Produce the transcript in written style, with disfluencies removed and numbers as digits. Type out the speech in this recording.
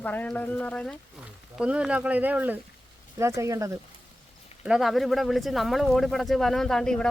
പറയാനുള്ളതെന്ന് പറയുന്നത് ഒന്നുമില്ല മക്കളെ, ഇതേ ഉള്ളു, ഇതാ ചെയ്യേണ്ടത്. അല്ലാതെ അവരിവിടെ വിളിച്ച് നമ്മൾ ഓടിപ്പടച്ച് വനവും താണ്ടി ഇവിടെ.